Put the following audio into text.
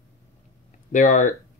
There are